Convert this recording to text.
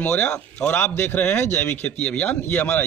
मौर्य और आप देख रहे हैं जैविक खेती अभियान। ये हमारा।